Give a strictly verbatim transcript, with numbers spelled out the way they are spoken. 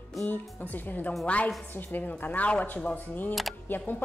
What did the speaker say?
E não se esqueça de dar um like, se inscrever no canal, ativar o sininho e acompanhar.